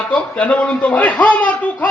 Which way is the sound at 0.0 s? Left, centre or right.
Centre.